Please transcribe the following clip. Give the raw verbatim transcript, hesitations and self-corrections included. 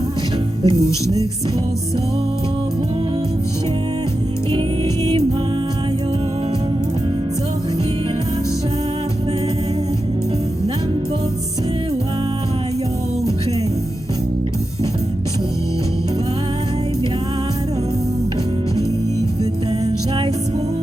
Różnych sposobów się i mają. Co chwila szafę nam podsyłają. Hej, czuwaj wiarą i wytężaj słuch.